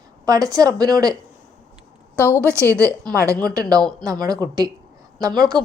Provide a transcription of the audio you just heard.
പടച്ച റബ്ബിനോട് തൗബ ചെയ്ത് മടങ്ങിയിട്ടുണ്ടാവും നമ്മുടെ കുട്ടി. നമ്മൾക്ക്.